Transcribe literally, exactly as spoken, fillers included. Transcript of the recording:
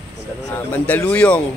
Ah, Mandaluyong.